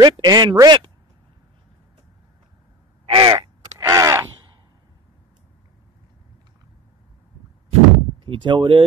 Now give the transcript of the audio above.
Rip and rip. Can you tell what it